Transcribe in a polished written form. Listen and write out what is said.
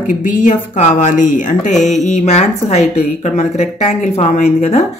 BF కావాలి అంటే ఈ మ్యాన్స్ హైట్ ఇక్కడ మనకి రెక్టాంగిల్ ఫామ్ అయింది కదా.